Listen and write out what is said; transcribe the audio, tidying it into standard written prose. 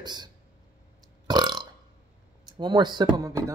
One more sip, I'm gonna be done.